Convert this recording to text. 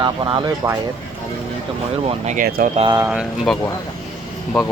आपण आलोय बाहेर आणि इथं मयूर भाऊंना घ्यायचा होता भगवा. भगवा.